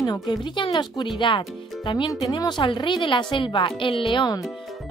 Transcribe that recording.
Que brilla en la oscuridad. También tenemos al rey de la selva, el león.